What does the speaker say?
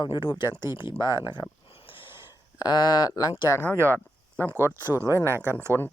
อง YouTube จันตีผีบ้านะครับ หลังจากเฮาหยอดน้ำกรดสูตรโรยหน้ากันฝน